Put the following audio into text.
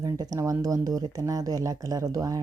ಗಂಟೆ ತನಕ, 1, 1:30 ತನಕ ಅದು ಎಲ್ಲ ಕಲರದು.